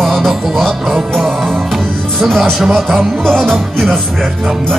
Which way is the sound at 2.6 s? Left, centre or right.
Centre.